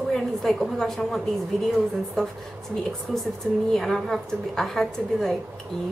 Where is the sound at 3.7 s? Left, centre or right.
Centre.